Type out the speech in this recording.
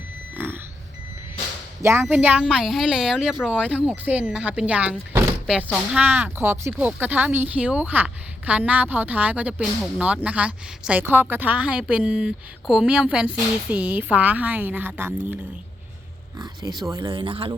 ยางเป็นยางใหม่ให้แล้วเรียบร้อยทั้ง 6 เส้นนะคะ เป็นยาง 825 ขอบ 16 กระทะมีคิ้วค่ะ คันหน้าเพลาท้ายก็จะเป็น 6 น็อตนะคะ ใส่ครอบกระทะให้เป็นโครเมียมแฟนซีสีฟ้าให้นะคะ ตามนี้เลย สวยๆเลยนะคะลูก